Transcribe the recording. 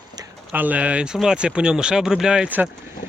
Але інформація по ньому ще обробляється.